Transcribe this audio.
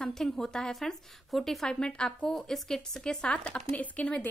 Something होता है friends. 45 minute आपको इस किट्स के साथ अपनी स्किन में।